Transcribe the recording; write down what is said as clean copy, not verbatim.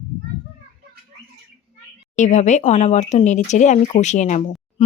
এভাবে অনবরত নেড়ে চেড়ে আমি কষিয়ে নেব।